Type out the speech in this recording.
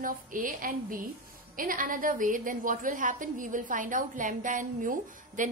Of A and B in another way, then what will happen? We will find out lambda and mu, then.